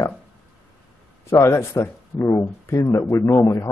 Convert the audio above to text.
So that's the little pin that we'd normally